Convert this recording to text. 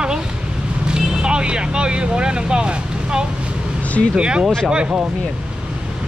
鲍鱼啊，鲍鱼5两2包啊，西屯国小的后面。